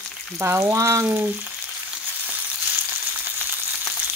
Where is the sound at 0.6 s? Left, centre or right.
Right.